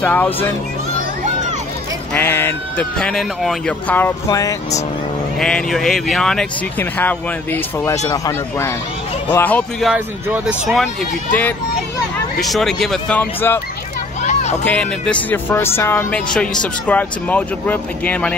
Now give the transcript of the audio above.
And depending on your power plant and your avionics, you can have one of these for less than 100 grand. Well, I hope you guys enjoyed this one. If you did, be sure to give a thumbs up. Okay, and if this is your first time, make sure you subscribe to MojoGrip. Again, my name